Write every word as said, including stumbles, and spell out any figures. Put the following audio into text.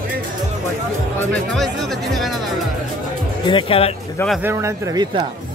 Pues, pues me estaba diciendo que tiene ganas de hablar. Tienes que, te tengo que hacer una entrevista.